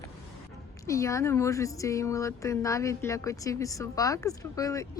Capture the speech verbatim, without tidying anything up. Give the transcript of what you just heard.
Я не можу з цієї милоти, навіть для котів і собак зробили.